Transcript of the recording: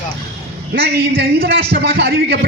நாங்கள் இந்த இந்து ராஷ்டிரமாக அறிவிக்கப்பட்டு.